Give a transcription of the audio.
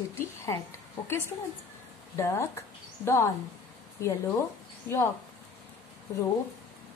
Hat. Okay students. Duck, doll, yellow, yolk, rope.